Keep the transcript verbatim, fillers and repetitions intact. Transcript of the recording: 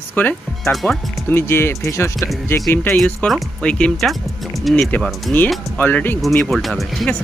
করে তারপর তুমি যে ফেস ওয়াশটা, যে ক্রিমটা ইউজ করো ওই ক্রিমটা নিতে পারো, নিয়ে অলরেডি ঘুমিয়ে পড়তে হবে, ঠিক আছে।